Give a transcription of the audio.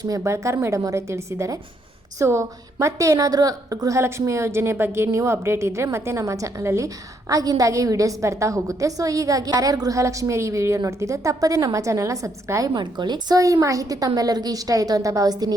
Hebbalkar madam ಅವರೇ ತಿಳಿಸಿದ್ದಾರೆ. So ಮತ್ತೆ ಏನಾದರೂ ಗೃಹಲಕ್ಷ್ಮಿ ಯೋಜನೆ ಬಗ್ಗೆ ನೀವು ಅಪ್ಡೇಟ್ ಇದ್ದರೆ ಮತ್ತೆ ನಮ್ಮ ಚಾನಲಲ್ಲಿ ಆಗಿಂದಾಗೆ ವಿಡಿಯೋಸ್ ಬರ್ತಾ ಹೋಗುತ್ತೆ. ಸೊ ಹೀಗಾಗಿ ಯಾರ್ಯಾರು ಗೃಹಲಕ್ಷ್ಮಿಯರು ಈ ವಿಡಿಯೋ ನೋಡ್ತಿದ್ರೆ ತಪ್ಪದೆ ನಮ್ಮ ಚಾನಲ್ನ ಸಬ್ಸ್ಕ್ರೈಬ್ ಮಾಡ್ಕೊಳ್ಳಿ. ಸೊ ಈ ಮಾಹಿತಿ ತಮ್ಮೆಲ್ಲರಿಗೂ ಇಷ್ಟ ಆಯಿತು ಅಂತ ಭಾವಿಸ್ತೀನಿ.